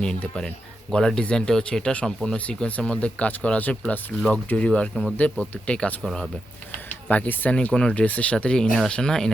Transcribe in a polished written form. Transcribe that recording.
নিয়ে নিতে পারেন। গলার ডিজাইনটা হচ্ছে এটা, সম্পূর্ণ সিকোয়েন্সের মধ্যে কাজ করা আছে, প্লাস লকজরি ওয়ার্কের মধ্যে প্রত্যেকটাই কাজ করা হবে। পাকিস্তানি কোনো ড্রেসের সাথে ইনার আসে না।